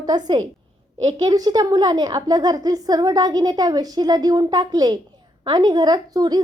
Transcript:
असे. एके दिवशी त्या मुलाने आपल्या घरातील सर्व दागिने त्या वेशीला देऊन टाकले आणि घरात चोरी.